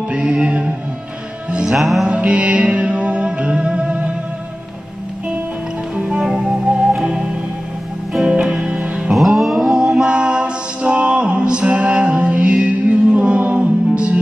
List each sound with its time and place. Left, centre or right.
0.1 s music: right
1.5 s music: centre
1.8 s music: centre
2.0 s music: right
5.9 s music: right
8.3 s music: centre
9.1 s a sound: centre
10.0 s music: right